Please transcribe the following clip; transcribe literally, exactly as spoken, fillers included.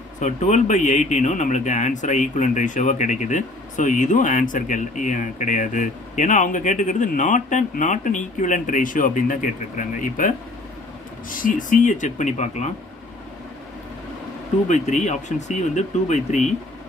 So twelve by எயிட்டீனும் நம்மளுக்கு ஆன்சராக equivalent ரேஷியோவாக கிடைக்குது. So இதுவும் ஆன்சர் கிடையாது. ஏன்னா அவங்க கேட்டுக்கிறது not an not an equivalent ratio அப்படின்னு தான் கேட்டிருக்கிறாங்க. இப்போ சி சியை செக் பண்ணி பார்க்கலாம். Two by three, option C வந்து two by three.